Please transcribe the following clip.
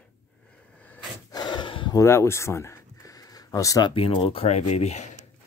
Well, that was fun. I'll stop being a little crybaby.